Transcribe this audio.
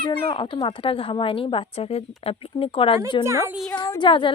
জন্য অত মাথাটা ঘামায়নি, বাচ্চাকে পিকনিক করার জন্য যা যা।